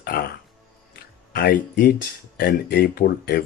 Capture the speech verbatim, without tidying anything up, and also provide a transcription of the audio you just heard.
Are. I eat an apple every.